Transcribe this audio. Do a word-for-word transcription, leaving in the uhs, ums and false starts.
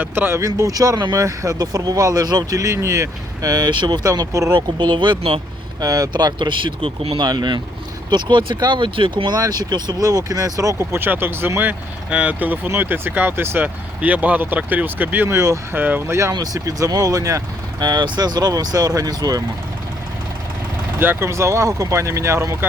Тра- Він був чорний, ми дофарбували жовті лінії, е, щоб в темну пору року було видно е, трактор з щіткою комунальною. Тож, кого цікавить, комунальщики, особливо кінець року, початок зими, е, телефонуйте, цікавтеся, є багато тракторів з кабіною, е, в наявності під замовлення. Е, Все зробимо, все організуємо. Дякуємо за увагу, компанія Міні-Агро.